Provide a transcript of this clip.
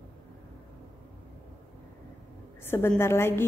Sebentar lagi.